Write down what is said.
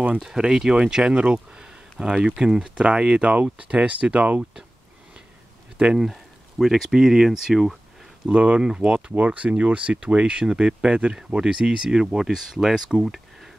And radio in general. You can try it out, test it out. Then with experience you learn what works in your situation a bit better, what is easier, what is less good.